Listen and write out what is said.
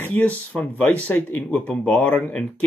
Gees van wysheid en openbaring in.